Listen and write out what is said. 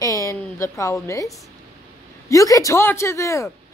And the problem is, you can talk to them!